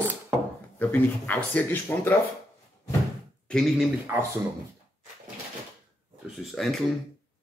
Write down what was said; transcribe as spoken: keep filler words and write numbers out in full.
Da bin ich auch sehr gespannt drauf. Kenne ich nämlich auch so noch nicht. Das ist einzeln.